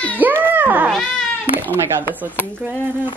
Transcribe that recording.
Yeah! Oh my god, this looks incredible.